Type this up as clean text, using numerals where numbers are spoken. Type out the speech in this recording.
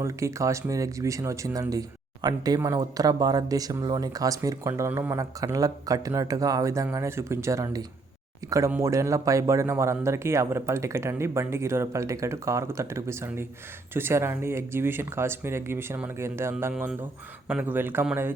కి కాశ్మీర్ ఎగ్జిబిషన్ వచ్చిందండి. అంటే మన ఉత్తర భారతదేశంలోని కాశ్మీర్ కొండలను మన కళ్ళకు కట్టినట్టుగా ఆ విధంగానే చూపించారండి. ఇక్కడ 3 ఏళ్ల పైబడిన వారందరికీ 50 రూపాయల టికెట్ అండి. బండికి 20 రూపాయల టికెట్, కారుకు 30 రూపీస్ అండి. చూసారా అండి ఎగ్జిబిషన్, కాశ్మీర్ ఎగ్జిబిషన్ మనకి ఎంత అందంగా ఉందో. మనకు welcome అనేది.